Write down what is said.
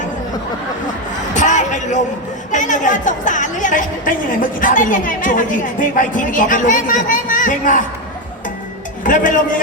ถ้าเป็นลม ได้รางวัลสงสารหรือยังไง เต้นยังไงเมื่อกี้ท่าเป็นลม เต้นยังไงแม่ โชว์อีกทีเพลงไปอีกทีขอเป็นลม เพลงมาเพลงมา เพลงมา แล้วเป็นลมยังไง